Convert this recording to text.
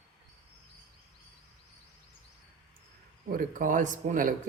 ஒரு 1/4 ஸ்பூன் அளவுக்கு.